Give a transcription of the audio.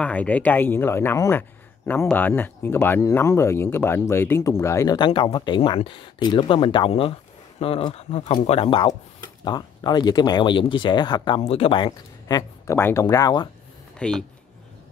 Hại rễ cây, những cái loại nấm nè, nấm bệnh nè, những cái bệnh nấm rồi những cái bệnh về tuyến trùng rễ nó tấn công phát triển mạnh thì lúc đó mình trồng nó không có đảm bảo. Đó là về cái mẹo mà Dũng chia sẻ thật tâm với các bạn ha. Các bạn trồng rau á thì.